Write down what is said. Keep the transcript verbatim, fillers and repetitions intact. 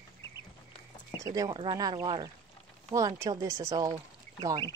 So they won't run out of water. Well, until this is all gone.